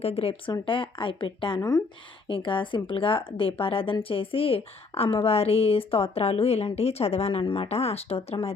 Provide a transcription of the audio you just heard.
ఇంకా గ్రేప్స్ ఉంటే అవి పెట్టాను. ఇంకా సింపుల్గా దీపారాధన చేసి అమ్మవారి స్తోత్రాలు ఇలాంటివి చదివాను అనమాట, అష్టోత్తరం.